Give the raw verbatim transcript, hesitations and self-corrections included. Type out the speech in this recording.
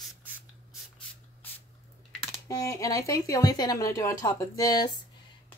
Okay, and I think the only thing I'm gonna do on top of this